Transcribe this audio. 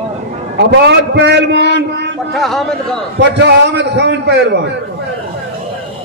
आबाद पहलवान पट्ठा हामिद खान। पट्ठा हामिद खान पहलवान।